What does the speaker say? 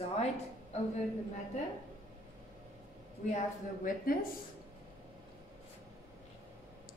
Over the matter. We have the witness.